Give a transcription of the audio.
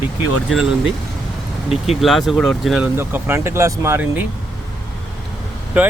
Dicky original ఉంది. Dicky glass కూడా original ఉంది. ఒక ఫ్రంట్ గ్లాస్ మారింది.